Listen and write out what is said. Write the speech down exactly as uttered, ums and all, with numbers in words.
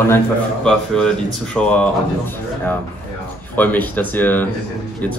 Online verfügbar für die Zuschauer und ja, ich freue mich, dass ihr hier